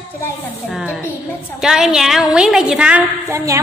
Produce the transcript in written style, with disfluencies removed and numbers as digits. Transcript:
Đây làm hình trái tim hết xong. Cho em nhà ăn một miếng đây chị Thăng. Cho em nhà.